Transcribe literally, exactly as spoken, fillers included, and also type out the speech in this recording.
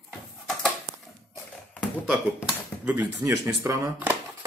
Вот так вот выглядит внешняя сторона.